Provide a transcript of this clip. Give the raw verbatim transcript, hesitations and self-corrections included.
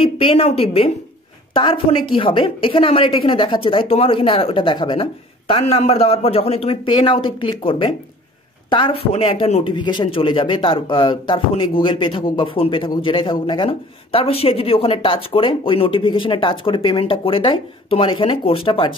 Pay নাও টিপবে, তার ফোনে কি হবে, এখানে আমার এটা এখানে দেখাচ্ছে, তাই তোমার ওখানে আর ওটা দেখাবে না। তার নাম্বার দেওয়ার পর যখনই তুমি পে নাওতে ক্লিক করবে, তার ফোনে একটা নোটিফিকেশন চলে যাবে। তার তার ফোনে গুগল পে থাকুক বা ফোন পে থাকুক, যেটাই থাকুক না কেন, তারপর সে যদি ওখানে টাচ করে, ওই নোটিফিকেশনে টাচ করে পেমেন্টটা করে দেয়, তোমার এখানে কোর্সটা পারচেজ।